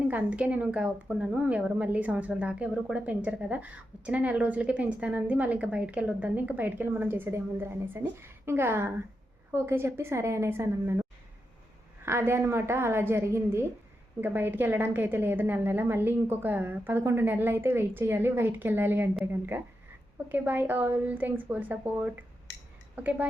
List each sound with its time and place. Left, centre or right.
0.1 s a woman's voice: right
7.3 s a woman's voice: right
12.0 s a woman's voice: right
14.2 s a woman's voice: right
17.0 s a woman's voice: right
17.2 s a woman's voice: right